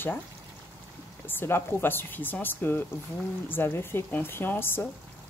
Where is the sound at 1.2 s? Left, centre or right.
Left.